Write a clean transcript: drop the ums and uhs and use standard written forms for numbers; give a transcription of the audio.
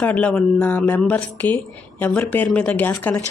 కార్డులో ఉన్న మెంబర్స్కి ఎవరి పేరు మీద గ్యాస్ కనెక్షన్.